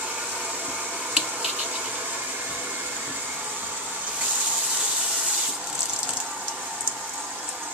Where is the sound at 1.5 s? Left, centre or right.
Right.